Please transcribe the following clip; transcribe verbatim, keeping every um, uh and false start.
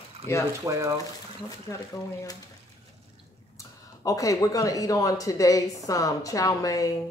Yeah. Do the twelve. I hope you gotta go in. Okay, we're gonna eat on today some chow mein.